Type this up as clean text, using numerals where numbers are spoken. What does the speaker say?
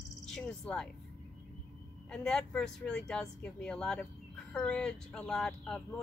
Choose life. And that verse really does give me a lot of courage, a lot of